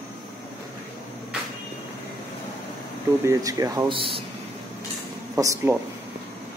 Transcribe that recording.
2 BHK house, first floor.